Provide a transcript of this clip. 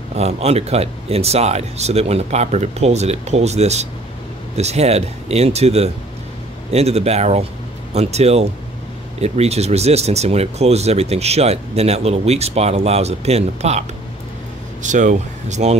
undercut inside, so that when the popper, if it pulls it, it pulls this head into the barrel until it reaches resistance, and when it closes everything shut, then that little weak spot allows the pin to pop. So as long